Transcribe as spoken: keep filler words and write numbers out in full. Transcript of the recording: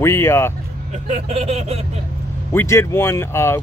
We, uh, we did one, uh,